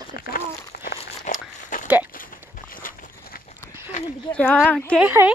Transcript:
Okay. So, okay.